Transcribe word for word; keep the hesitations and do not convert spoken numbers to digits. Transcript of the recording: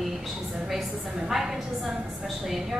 Issues of racism and migrantism, especially in Europe.